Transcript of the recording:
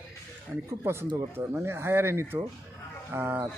মানে খুব পছন্দ করতো, মানে হায়ারে নিত। আর।